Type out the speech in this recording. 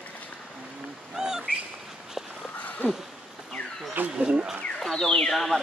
ចូលវិញត្រាបាត់។